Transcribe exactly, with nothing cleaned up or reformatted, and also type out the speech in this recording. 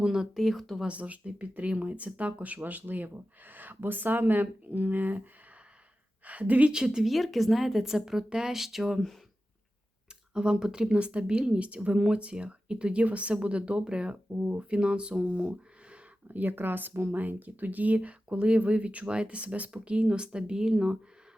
На тих, хто вас завжди підтримує. Це також важливо. Бо саме дві четвірки, знаєте, це про те, що вам потрібна стабільність в емоціях, і тоді у вас все буде добре у фінансовому якраз моменті. Тоді, коли ви відчуваєте себе спокійно, стабільно,